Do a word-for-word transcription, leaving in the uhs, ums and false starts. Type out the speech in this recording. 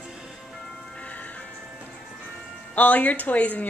All your toys in your